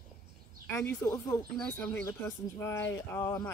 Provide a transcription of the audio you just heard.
And you sort of thought, you know something, the person's right, oh, I might